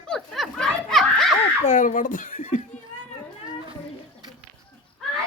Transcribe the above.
اوہ پیر وڑدا۔